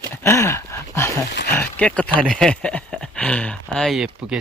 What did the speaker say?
깨끗하네. 아, 예쁘게.